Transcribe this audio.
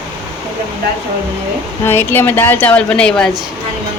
એટલે અમે દાળ ચાવલ બનાવે. હા, એટલે અમે દાલ ચાવલ બનાવ્યા છે. નાની.